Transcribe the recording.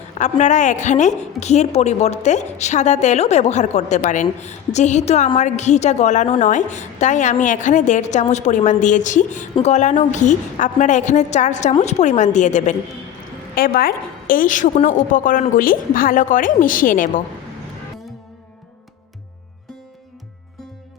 আপনারা এখানে ঘিয়ের পরিবর্তে সাদা তেলও ব্যবহার করতে পারেন। যেহেতু আমার ঘিটা গলানো নয়, তাই আমি এখানে 1.5 চামচ পরিমাণ দিয়েছি। গলানো ঘি আপনারা এখানে 4 চামচ পরিমাণ দিয়ে দেবেন। এবার এই শুকনো উপকরণগুলি ভালো করে মিশিয়ে নেব।